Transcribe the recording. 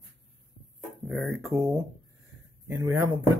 Very cool. And we haven't put